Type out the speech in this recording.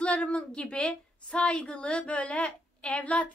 Kızlarımın gibi saygılı böyle evlat.